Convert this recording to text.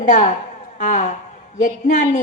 ఆ యజ్ఞాన్ని.